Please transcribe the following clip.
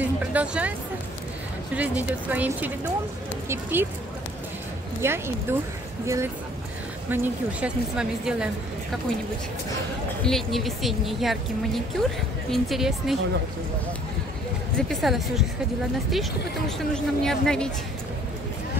Жизнь продолжается. Жизнь идет своим чередом, кипит. Я иду делать маникюр. Сейчас мы с вами сделаем какой-нибудь летний, весенний яркий маникюр. Интересный. Записалась уже, сходила на стрижку, потому что нужно мне обновить.